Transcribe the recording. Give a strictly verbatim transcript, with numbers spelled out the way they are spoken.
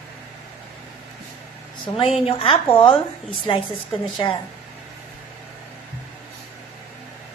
So, ngayon yung apple, i-slices ko na siya.